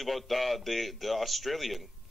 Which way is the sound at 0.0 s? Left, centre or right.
Centre.